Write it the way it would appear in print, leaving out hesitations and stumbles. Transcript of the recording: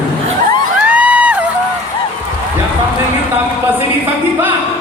อยากฟังเพลงนี้ตามเปิดซีดีฟังที่บ้าน